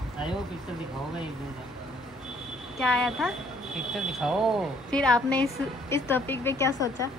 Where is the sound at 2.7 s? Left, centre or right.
Centre.